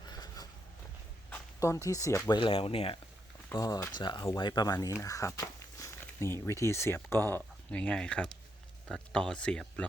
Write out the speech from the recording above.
ต้นที่เสียบไว้แล้วเนี่ย ก็จะเอาไว้ประมาณนี้นะครับ นี่วิธีเสียบก็ง่ายๆครับ ตัดต่อเสียบแล้ว